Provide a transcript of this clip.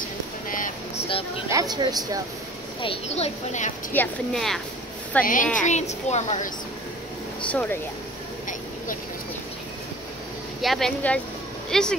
And FNAF and stuff, you know. That's her stuff. Hey, you like FNAF too. Yeah, FNAF. FNAF. And Transformers. Sorta, yeah. Hey, you like Transformers. Yeah, but guys, this is